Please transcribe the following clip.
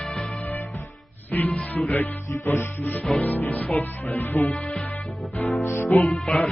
Z insurekcji kościuszkowskiej powstań dwóch szkół.